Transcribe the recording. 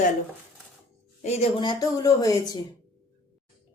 গেল। এই দেখুন এতগুলো হয়েছে।